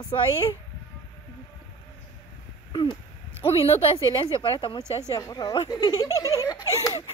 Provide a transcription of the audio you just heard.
Pasó ahí? Un minuto de silencio para esta muchacha, por favor.